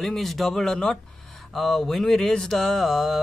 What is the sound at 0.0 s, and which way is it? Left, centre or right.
Speech, centre.